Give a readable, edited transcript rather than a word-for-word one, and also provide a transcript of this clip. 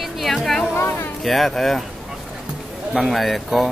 Gì ăn không? Kìa thấy không? Băng này có.